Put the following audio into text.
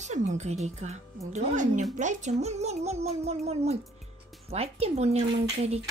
Mâncărica. Doamne, îmi place mult, mult, mult, mult, mult, mult, mult. Foarte bună mâncărica.